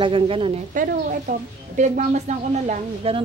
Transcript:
Talagang ganun eh. Pero ito, pinagmamasdan ko na lang, ganun.